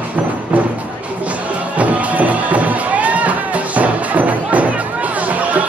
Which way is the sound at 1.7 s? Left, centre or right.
Right.